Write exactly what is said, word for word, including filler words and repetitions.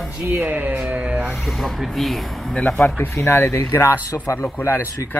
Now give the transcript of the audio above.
Oggi è anche proprio di, nella parte finale del grasso, farlo colare sui